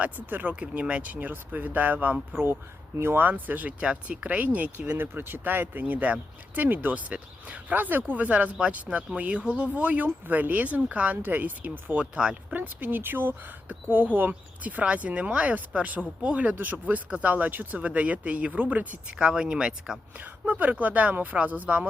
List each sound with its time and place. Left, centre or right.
0.0 s speech: right
12.1 s speech: centre
12.5 s speech: right
19.1 s speech: centre
20.5 s speech: right